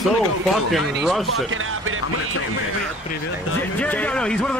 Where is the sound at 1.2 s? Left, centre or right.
Right.